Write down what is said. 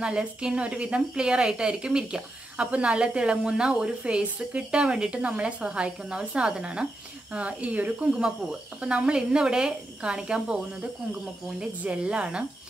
നല്ല സ്കിൻ ഒരുവിധം ക്ലിയർ ആയിട്ടായിരിക്കും ഇരിക്കുക. അപ്പോൾ നല്ല തിളങ്ങുന്ന ഒരു ഫേസ് കിട്ടാൻ വേണ്ടിയിട്ട് നമ്മളെ സഹായിക്കുന്ന ഒരു സാധനമാണ് ഈ ഒരു കുങ്കുമപ്പൂവ്. അപ്പോൾ നമ്മൾ ഇന്നിവിടെ കാണിക്കാൻ പോകുന്നത് കുങ്കുമപ്പൂവിന്റെ ജെല്ലാണ്.